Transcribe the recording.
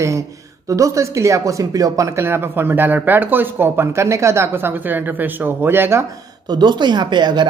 हैं। तो दोस्तों इसके लिए आपको सिंपली ओपन कर लेना अपने फोन में डायलर पैड को। इसको ओपन करने के बाद आपके सामने इंटरफेस शो हो जाएगा। तो दोस्तों यहाँ पे अगर